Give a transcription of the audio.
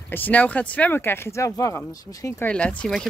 Als je nou gaat zwemmen krijg je het wel warm. Dus misschien kan je laten zien wat je